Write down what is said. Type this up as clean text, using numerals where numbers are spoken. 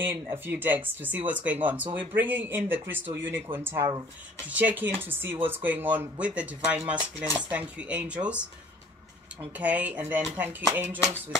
In a few decks to see what's going on. So we're bringing in the Crystal Unicorn Tarot to check in to see what's going on with the Divine Masculines. Thank you, angels. Okay, and then thank you, angels, with